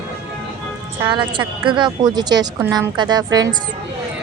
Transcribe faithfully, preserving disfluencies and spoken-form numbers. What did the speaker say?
చాలా చక్కగా పూజ చేసుకున్నాం కదా ఫ్రెండ్స్.